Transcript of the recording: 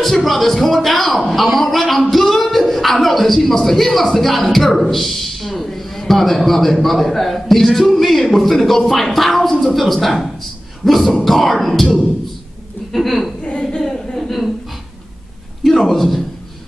Your brother, it's going down. I'm all right. I'm good. I know. And he must have got encouraged by that. These two men were finna go fight thousands of Philistines with some garden tools. You know,